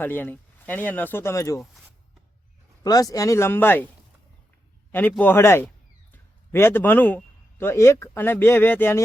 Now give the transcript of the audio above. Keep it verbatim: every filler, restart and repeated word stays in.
ખાલી એની એની આ નસો તમે જુઓ, પ્લસ એની લંબાઈ, એની પહોળાઈ, વેત ભણું તો એક અને બે વેત એની.